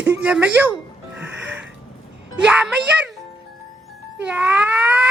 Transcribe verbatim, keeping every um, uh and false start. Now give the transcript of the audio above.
อย่ามายุ่ง อย่ามายุ่ง อย่า